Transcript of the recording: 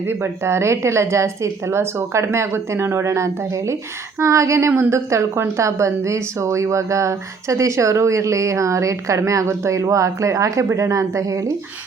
But ರೇಟೆಲ್ಲ ಜಾಸ್ತಿ ಇತ್ತಲ್ವ, so ಕಡಿಮೆ ಆಗುತ್ತೇನೋ ನೋಡೋಣ ಅಂತ ಹೇಳಿ ಹಾಗೆಯೇ ಮುಂದಕ್ಕೆ ತಳ್ಕೊಳ್ತಾ ಬಂದ್ವಿ. ಸೊ ಇವಾಗ ಸತೀಶ್ ಅವರು ಇರಲಿ, ರೇಟ್ ಕಡಿಮೆ ಆಗುತ್ತೋ ಇಲ್ವೋ ಹಾಕೇ ಬಿಡೋಣ ಅಂತ ಹೇಳಿ.